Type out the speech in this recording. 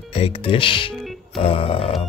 Egg dish.